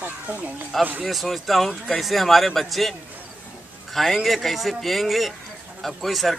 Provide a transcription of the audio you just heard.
अब ये सोचता हूँ कि कैसे हमारे बच्चे खाएंगे, कैसे पिएंगे। अब कोई सरकार।